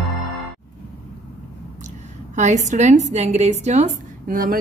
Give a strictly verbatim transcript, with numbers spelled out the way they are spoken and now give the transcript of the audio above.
Hi students, ഞാൻ grace Jose. ഇന്ന് നമ്മൾ